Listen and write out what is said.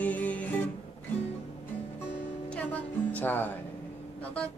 ใช่ปะ ใช่ แล้วก็